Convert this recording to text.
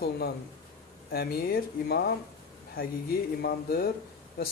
Olunan əmir, imam həqiqi imamdır. Və